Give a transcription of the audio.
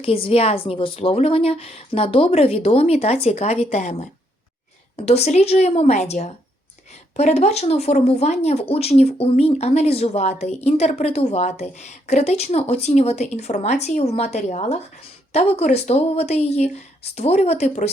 Зв'язні висловлювання на добре відомі та цікаві теми. Досліджуємо медіа. Передбачено формування в учнів умінь аналізувати, інтерпретувати, критично оцінювати інформацію в матеріалах та використовувати її, створювати.